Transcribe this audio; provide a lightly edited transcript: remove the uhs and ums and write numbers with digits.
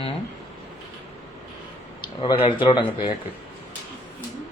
അവിടെ കഴുത്തിലോട്ട് അങ്ങ് തേക്ക്.